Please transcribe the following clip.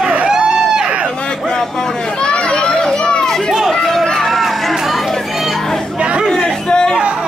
Leg drop on him. 1, 2, Dave.